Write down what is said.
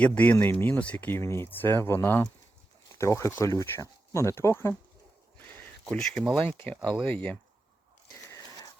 Єдиний мінус, який в ній, це вона трохи колюча. Ну, не трохи. Колючки маленькі, але є.